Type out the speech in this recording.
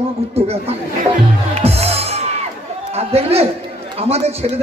ঘুরতে হবে। আর দেখলে আমাদের ছেলেদের।